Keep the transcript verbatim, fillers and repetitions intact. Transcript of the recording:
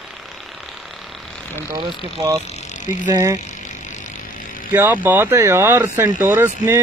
Centaurus के पास pigs हैं। क्या बात है यार, सेंटोरस ने।